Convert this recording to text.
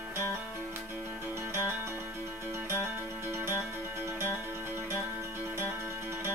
(no speech)